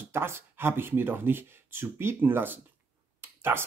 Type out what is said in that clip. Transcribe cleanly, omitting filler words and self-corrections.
Das habe ich mir doch nicht zu bieten lassen. Das